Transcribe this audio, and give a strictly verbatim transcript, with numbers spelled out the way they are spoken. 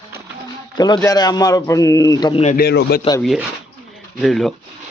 ચલો, ત્યારે અમારો પણ તમને ડેલો બતાવીએ, જોઈ લો.